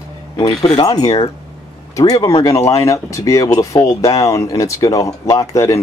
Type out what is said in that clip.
And when you put it on here, three of them are going to line up to be able to fold down, and it's going to lock that in.